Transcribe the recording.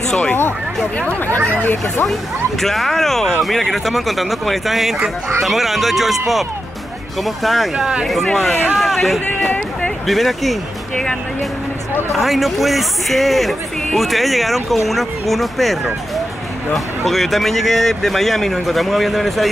Soy. No, yo vivo en Miami, yo dije que soy. Claro, mira que nos estamos encontrando con esta gente. Estamos grabando George Pop. ¿Cómo están? ¿Cómo van? ¿Viven aquí? Llegando ayer de Venezuela. Ay, no puede ser. Sí. Ustedes llegaron con unos perros. No. Porque yo también llegué de Miami, nos encontramos un avión de Venezuela.